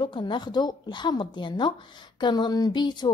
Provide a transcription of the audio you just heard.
كناخذوا الحامض ديالنا كنبيتو.